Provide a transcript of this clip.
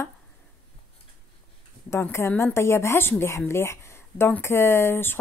Donc ما نطيبهاش مليح مليح. Donc.